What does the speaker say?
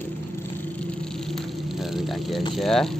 Jalan kaki aja.